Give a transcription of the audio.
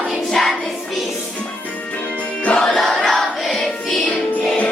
Nim żadny spis. Kolorowy film.